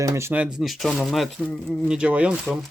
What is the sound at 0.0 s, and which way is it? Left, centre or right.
Speech, right.